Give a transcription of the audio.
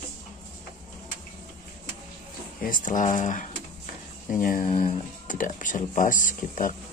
Oke, setelah ininya tidak bisa lepas, kita